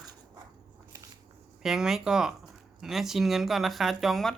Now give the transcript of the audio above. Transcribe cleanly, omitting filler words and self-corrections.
แพงไหมก็เนื้อชินเงินก็ราคาจองวัด